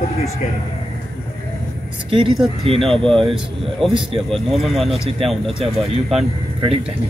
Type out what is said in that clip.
कतिको scary? Scary त थिएन। अब अभियसली अब नर्मन वानमा चाहिँ त्यहाँ हुँदा चाहिँ अब you can't predict.